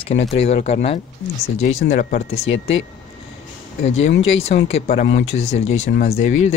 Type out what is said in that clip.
Que no he traído al canal es el Jason de la parte 7. Un Jason que para muchos es el Jason más débil. De